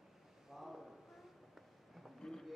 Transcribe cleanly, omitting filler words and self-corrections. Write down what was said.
Father, you